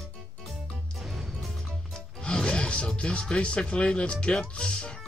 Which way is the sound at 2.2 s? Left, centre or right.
Centre.